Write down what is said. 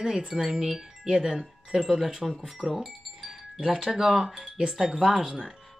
I co najmniej jeden tylko dla członków crew. Dlaczego jest tak ważne?